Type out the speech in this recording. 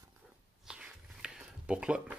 Booklet.